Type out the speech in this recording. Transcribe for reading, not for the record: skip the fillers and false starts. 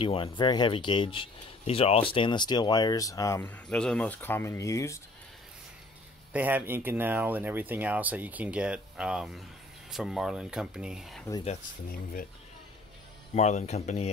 Very heavy gauge. These are all stainless steel wires. Those are the most common used. They have Inconel and everything else that you can get from Marlin Company. I believe that's the name of it. Marlin Company.